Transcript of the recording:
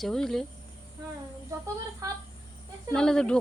বুঝলি? হ্যাঁ, যতবার সাপ নাহলে তো।